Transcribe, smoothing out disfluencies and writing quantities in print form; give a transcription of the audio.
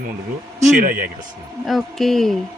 ఉండదు, చీర జాకెట్ వస్తుంది. ఓకే.